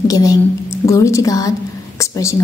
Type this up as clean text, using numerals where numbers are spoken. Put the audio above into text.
Giving glory to God, expressing.